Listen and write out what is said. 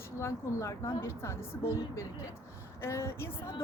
Konuşulan konulardan bir tanesi bolluk bereket. İnsan